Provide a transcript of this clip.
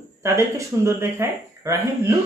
তাদেরকে সুন্দর দেখায়। Rahim look.